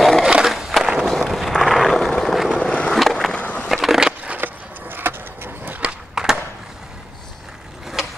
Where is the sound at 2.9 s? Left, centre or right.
Centre.